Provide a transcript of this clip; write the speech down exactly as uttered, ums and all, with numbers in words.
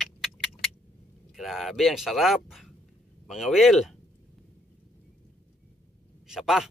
Grabe, ang sarap. Mga Will. Isa pa.